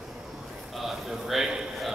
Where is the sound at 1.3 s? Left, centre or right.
Centre.